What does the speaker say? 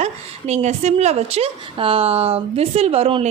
நீங்கள் சிம்மில் வச்சு விசில் வரும்.